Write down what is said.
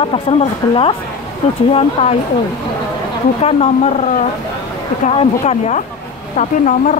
Bus nomor 11 tujuan Taio. Bukan nomor 3M, bukan ya, tapi nomor